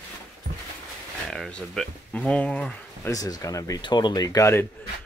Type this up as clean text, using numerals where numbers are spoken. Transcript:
There's a bit more. This is gonna be totally gutted.